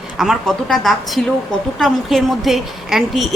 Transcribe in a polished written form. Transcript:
আমার কতটা দাগ ছিল, কতটা মুখের মধ্যে অ্যান্টি।